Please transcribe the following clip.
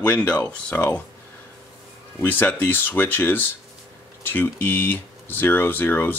Window. So we set these switches to E000.